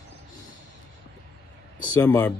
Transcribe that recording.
Semi.